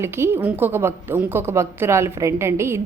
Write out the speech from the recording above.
ఇంకొక భక్తురాలు ఫ్రెండ్ అండి.